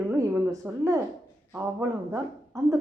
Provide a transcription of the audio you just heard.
இவங்க சொல்ல அவ்வளவுதான். அந்த.